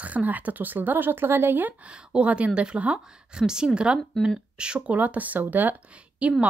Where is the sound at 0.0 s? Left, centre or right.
Right.